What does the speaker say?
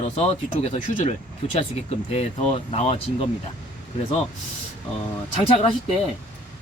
열어서 뒤쪽에서 휴즈를 교체할 수 있게끔 돼서 나와진 겁니다. 그래서 장착을 하실 때.